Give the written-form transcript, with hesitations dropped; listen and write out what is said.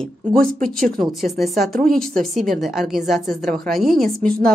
Гость подчеркнул тесное сотрудничество Всемирной организации здравоохранения с международными.